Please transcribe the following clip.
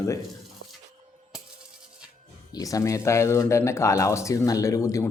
ഈ സമയത്തായതുകൊണ്ട് തന്നെ കാലാവസ്ഥയും നല്ലൊരു ബുദ്ധിമുട്ട്.